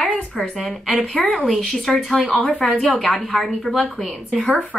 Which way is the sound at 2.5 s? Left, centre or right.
Centre.